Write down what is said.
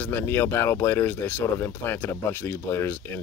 In the Neo Battle Bladers, they sort of implanted a bunch of these Bladers